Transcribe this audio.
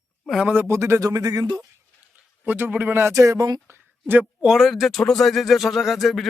আমাদের প্রতিটা জমিতে কিন্তু প্রচুর পরিমাণে আছে। এবং যে পরের যে ছোট সাইজের যে শশা গাছের ভিডিও।